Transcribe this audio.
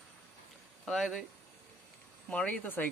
അതായത് മഴയത്ത്.